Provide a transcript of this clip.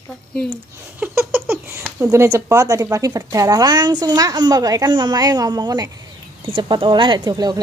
Untune cepot tadi pagi berdarah langsung maem pokoknya kan mamanya ngomong nek dicepot oleh nek dioglek.